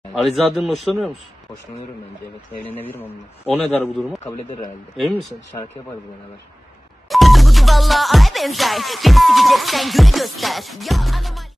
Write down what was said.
Alizade'den hoşlanıyor musun? Hoşlanıyorum bence, evet. Evlenebilirim onunla. O ne der bu duruma? Kabul eder herhalde. Emin misin? Şarkı yaparız beraber. Bugi vallahi ay benzer. Beni sikeceksen güne göster. Ya.